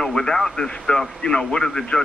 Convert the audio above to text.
Without this stuff, what are the judges?